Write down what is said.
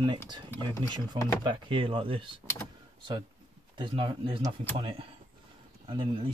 Connect your ignition from the back here like this, so there's nothing on it, and then at least.